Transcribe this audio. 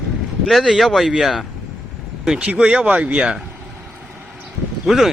လဲစစ်ရောက်ပါပြီဗျာ။ချီခွေရောက်ပါပြီဗျာ။ခုဆို။